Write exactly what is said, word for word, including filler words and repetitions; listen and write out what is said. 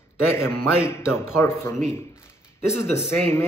that it might depart from me. This is the same man.